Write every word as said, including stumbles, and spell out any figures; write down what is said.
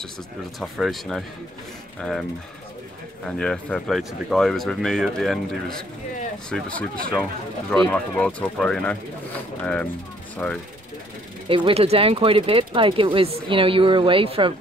Just a, it was a tough race, you know. Um, and yeah, fair play to the guy who was with me at the end. He was super, super strong. He was riding like a World Tour pro, you know. Um, so it whittled down quite a bit. Like it was, you know, you were away from.